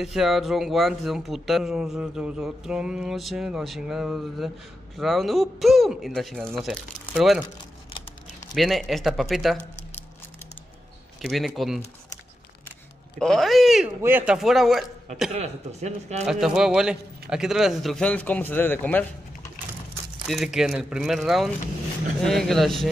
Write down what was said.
Dice round one, te da un putazo, otro, no sé, la chingada, round, pum, y la chingada, no sé. Pero bueno, viene esta papita que viene con... ¡Ay, güey! Hasta afuera, güey. Aquí trae las instrucciones, cabrón. Hasta afuera huele. Aquí trae las instrucciones cómo se debe de comer. Dice que en el primer round, que la